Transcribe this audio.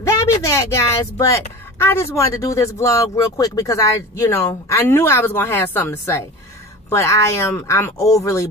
That be that, guys. But I just wanted to do this vlog real quick because I knew I was going to have something to say. But I'm overly